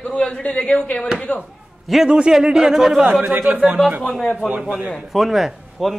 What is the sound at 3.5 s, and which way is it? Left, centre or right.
Speech, right.